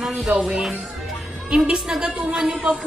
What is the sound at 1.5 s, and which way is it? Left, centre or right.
A woman's voice, centre.